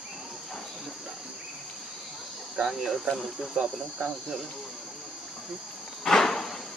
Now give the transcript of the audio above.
ការងារឲ្យកាន់ទូរស័ព្ទប៉ុណ្ណឹងការងារ។